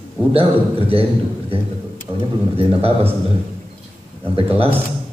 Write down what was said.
Udah kerjain, taunya belum ngerjain apa-apa sebenarnya. Sampai kelas.